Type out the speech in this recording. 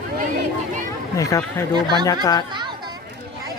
นี่ครับให้ดูบรรยากาศ